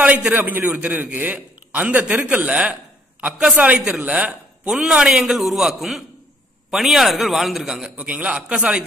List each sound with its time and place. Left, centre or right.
0.0 s a man's voice: right
5.2 s a man's voice: centre
8.0 s a man's voice: centre